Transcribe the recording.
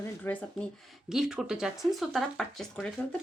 Dress আপনি gift করতে চাচ্ছেন, সো তারা পারচেস করে ফেলতে।